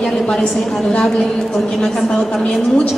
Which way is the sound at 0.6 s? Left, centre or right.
Centre.